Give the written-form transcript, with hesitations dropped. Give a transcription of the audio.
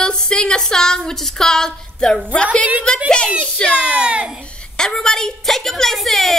Sing a song which is called The Rocking Vacation. Everybody take your places.